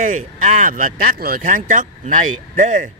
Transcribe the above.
A và các loại kháng chất này D.